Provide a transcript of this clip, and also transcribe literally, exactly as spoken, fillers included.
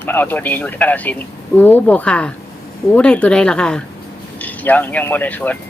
มาเอาตัวดีอยู่ที่กาฬสินธุ์ โอ้บ่ค่ะ โอ้ได้ตัวใดล่ะค่ะ ยังยังบ่ได้สวด